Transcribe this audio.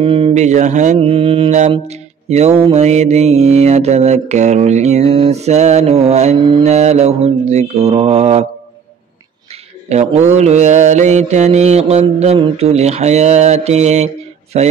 بجهنم يومئذ يتذكر الإنسان وأنى له الذكرى. يقول يا ليتني قدمت لحياتي.